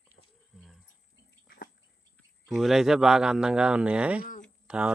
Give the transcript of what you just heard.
పూలు అయితే బాగా అందంగా ఉన్నాయి. తామర.